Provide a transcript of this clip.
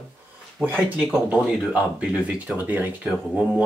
وحيت les coordonnées de AB, le vecteur directeur هو.